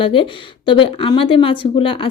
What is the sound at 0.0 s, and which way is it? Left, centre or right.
Speech, left.